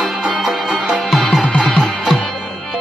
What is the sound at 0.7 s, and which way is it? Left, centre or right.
Music, right.